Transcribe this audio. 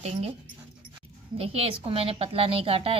देखिए इसको मैंने पतला नहीं काटा।